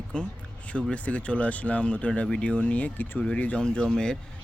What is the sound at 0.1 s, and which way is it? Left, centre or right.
Speech, left.